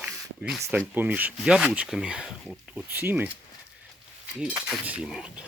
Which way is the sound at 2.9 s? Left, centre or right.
Right.